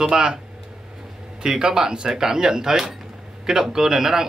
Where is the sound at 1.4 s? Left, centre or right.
Centre.